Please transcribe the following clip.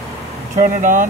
Turn it on.